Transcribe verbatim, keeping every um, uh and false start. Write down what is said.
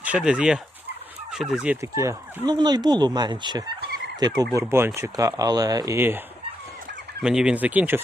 Ще десь є, ще десь є таке, ну, воно й було менше, типу бурбончика, але і мені він закінчився.